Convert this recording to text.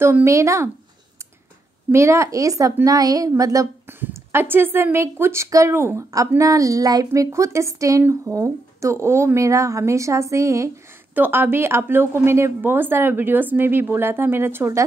तो मैं ना, मेरा ये सपना है, मतलब अच्छे से मैं कुछ करूँ, अपना लाइफ में खुद स्टैंड हो, तो वो मेरा हमेशा से ही है। तो अभी आप लोगों को मैंने बहुत सारा वीडियोस में भी बोला था, मेरा छोटा।